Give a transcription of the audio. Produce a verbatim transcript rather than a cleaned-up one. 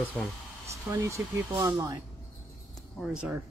This one. It's twenty-two people online. Or is our